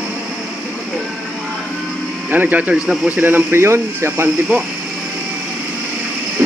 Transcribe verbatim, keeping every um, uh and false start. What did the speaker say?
Yan, nagcha-charge na po sila ng Freon. Si Apante po.